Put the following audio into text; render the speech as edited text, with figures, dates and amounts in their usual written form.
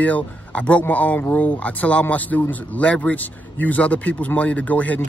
I broke my own rule. I tell all my students, leverage, use other people's money to go ahead and